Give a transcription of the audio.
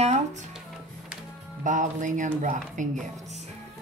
Out, bubbling and wrapping gifts.